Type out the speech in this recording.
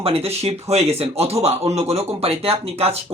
কোম্পানিতে শিফট হয়ে গেছেন অথবা অন্য কোনো কোম্পানিতে আপনি কাজ।